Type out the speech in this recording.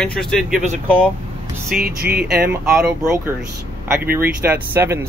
Interested, give us a call. CGM Autobrokers. I can be reached at 7.